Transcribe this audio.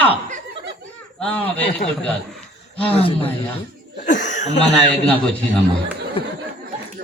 Very good girl. అమ్మాయ్యా, అమ్మ, నా egg నాకు వచ్చిందమ్మా.